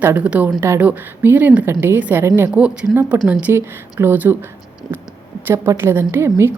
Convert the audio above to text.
అడుగుతూ ఉంటాడు. మీరెందుకండి శరణ్యకు చిన్నప్పటి నుంచి క్లోజు చెప్పట్లేదంటే మీకు.